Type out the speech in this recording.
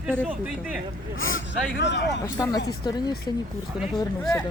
Перепутав. Аж там на тій стороні в синій куртці, не повернувся до.